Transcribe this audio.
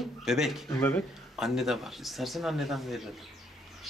Bebek. Bebek. Anne de var. İstersen anneden veririm.